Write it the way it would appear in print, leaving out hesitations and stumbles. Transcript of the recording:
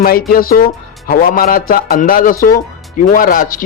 माहिती असो, हवामानाचा अंदाज असो किंवा राजकीय.